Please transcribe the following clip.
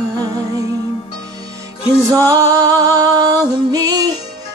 Is all of me.